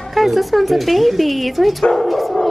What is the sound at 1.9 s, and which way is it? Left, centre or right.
Dog, centre.